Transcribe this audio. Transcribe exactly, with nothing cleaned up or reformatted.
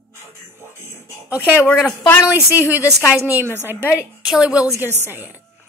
Okay, we're gonna finally see who this guy's name is. I bet Killy Willy's gonna say it.